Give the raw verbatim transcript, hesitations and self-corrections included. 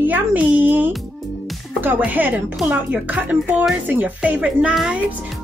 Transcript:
Yummy. Go ahead and pull out your cutting boards and your favorite knives.